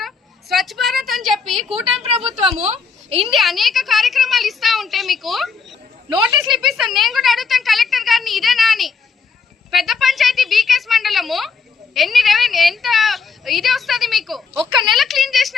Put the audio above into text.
స్వచ్ఛ భారత్ అని చెప్పి కూటమి ప్రభుత్వము ఇన్ని అనేక కార్యక్రమాలు ఇస్తా ఉంటే మీకు నోటీసులు ఇప్పిస్తాను. నేను కూడా అడుగుతాను కలెక్టర్ గారిని, ఇదేనా అని. పెద్ద పంచాయతీ బీకేఎస్ మండలము ఎన్ని రెవెన్యూ ఎంత ఇది వస్తుంది మీకు? ఒక్క నెల క్లీన్ చేసిన.